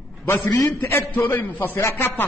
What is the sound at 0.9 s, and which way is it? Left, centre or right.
Speech, left.